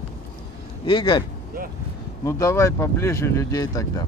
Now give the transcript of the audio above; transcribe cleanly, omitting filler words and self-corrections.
Игорь, да? Ну давай поближе людей тогда.